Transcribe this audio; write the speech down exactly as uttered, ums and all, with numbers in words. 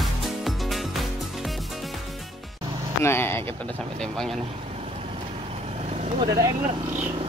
Nah, kita udah sampai di empangnya nih. Ini udah ada angler.